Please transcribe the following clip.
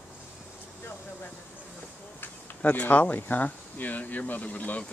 That's holly, huh? Yeah, your mother would love